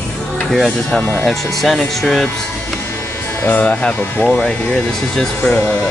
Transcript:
Here I just have my extra Sanex strips. I have a bowl right here. This is just for